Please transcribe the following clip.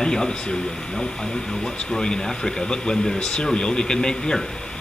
Any other cereal, you know. I don't know what's growing in Africa, but when there's cereal, you can make beer.